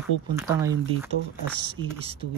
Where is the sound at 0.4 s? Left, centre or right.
Centre.